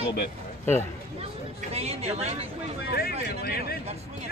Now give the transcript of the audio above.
A little bit. Here. Stay in there, Landon. Stay in there, Landon.